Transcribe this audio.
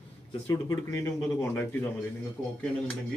Just ഉടുപ്പ് എടുക്കുന്നതിന് മുമ്പ് ഒന്ന് കോൺടാക്ട് ചെയ്താൽ മതി. നിങ്ങൾക്ക് ഓക്കെ ആണെന്നുണ്ടെങ്കിൽ.